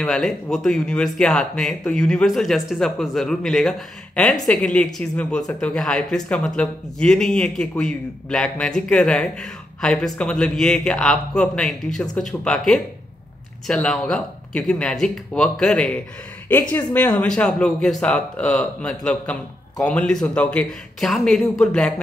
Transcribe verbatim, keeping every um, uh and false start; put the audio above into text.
वाले, वो तो यूनिवर्स के हाथ में है, तो यूनिवर्सल जस्टिस आपको ज़रूर मिलेगा। एंड सेकेंडली एक चीज़ मैं बोल सकता हूँ कि हाई प्रीस्ट का मतलब ये नहीं है कि कोई ब्लैक मैजिक कर रहा है। हाई प्रीस्ट का मतलब ये है कि आपको अपना इंट्यूशंस को छुपा के चलना होगा, क्योंकि मैजिक वर्क कर रहे हैं। एक चीज़ मैं हमेशा आप लोगों के साथ आ, मतलब कम कॉमनली सुनता हूँ कि क्या मेरे ऊपर ब्लैक।